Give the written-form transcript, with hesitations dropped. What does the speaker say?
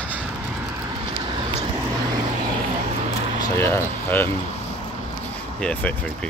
So yeah, yeah, 33 people.